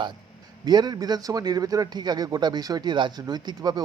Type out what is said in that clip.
বিহারের বিধানসভা নির্বাচনের ঠিক আগে গোটা বিষয়টি রাজনৈতিকভাবে।